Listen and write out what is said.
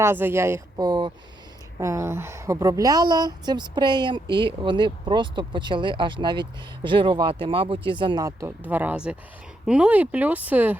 Рази я їх обробляла цим спреєм, і вони просто почали аж навіть жирувати, мабуть, і занадто два рази. Ну і плюс.